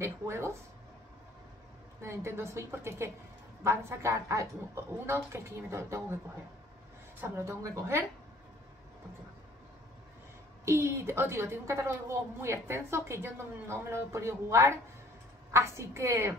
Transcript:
De juegos de Nintendo Switch, porque es que van a sacar uno que es que yo me lo tengo que coger. O sea, me lo tengo que coger. Porque y os digo, tiene un catálogo de juegos muy extensos que yo no me lo he podido jugar. Así que.